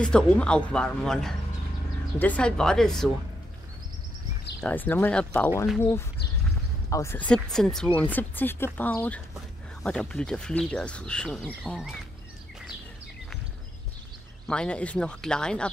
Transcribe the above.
Ist da oben auch warm geworden. Und deshalb war das so. Da ist nochmal ein Bauernhof aus 1772 gebaut. Oh, da blüht der Flieder so schön. Oh. Meiner ist noch klein, aber